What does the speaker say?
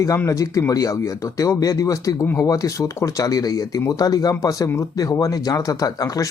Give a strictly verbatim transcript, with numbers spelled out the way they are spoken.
ગામ નજીકથી મળી આવ્યો હતો. તેઓ બે દિવસથી ગુમ હોવાથી શોધખોળ ચાલી રહી હતી. મોતાલી ગામ પાસે મૃતદેહ હોવાની જાણ થતાં જ અંકલેશ્વર.